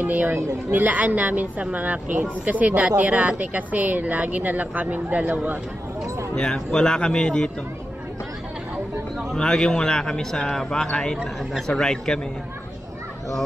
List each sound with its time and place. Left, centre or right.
0.0 s speech: right
6.3 s a man's voice: centre
9.4 s a man's voice: centre